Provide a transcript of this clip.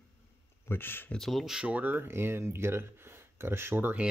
which it's a little shorter and you got a shorter handle.